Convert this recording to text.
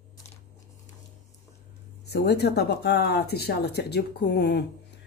سويتها طبقات، ان شاء الله تعجبكم.